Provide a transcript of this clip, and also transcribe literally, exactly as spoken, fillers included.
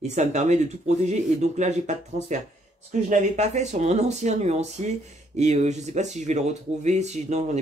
Et ça me permet de tout protéger. Et donc là, j'ai pas de transfert. Ce que je n'avais pas fait sur mon ancien nuancier. Et euh, je sais pas si je vais le retrouver. Si non, j'en ai.